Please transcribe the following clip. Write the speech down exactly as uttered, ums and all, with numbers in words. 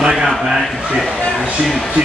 I got back and she, she, she.